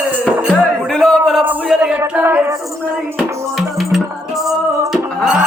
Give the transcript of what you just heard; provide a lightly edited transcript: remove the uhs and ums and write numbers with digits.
గుడి లోపల పూజలు ఎట్లా చేస్తున్నది?